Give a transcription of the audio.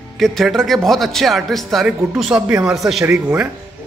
कि थिएटर के बहुत अच्छे आर्टिस्ट तारिक गुड्डू साहब भी हमारे साथ शरीक हुए हैं।